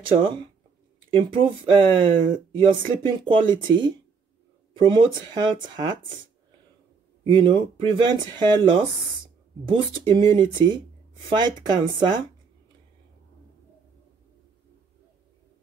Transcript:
Improve your sleeping quality, promote health heart, prevent hair loss, boost immunity, fight cancer.